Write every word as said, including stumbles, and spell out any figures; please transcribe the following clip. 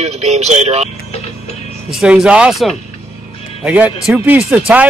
The beams later on. This thing's awesome. I got two pieces of tie.